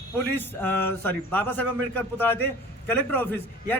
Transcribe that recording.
Police, sorry, Babasaheb Ambedkar पुतळा ते collector office या.